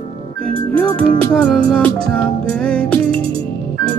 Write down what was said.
And you've been gone a long time, baby.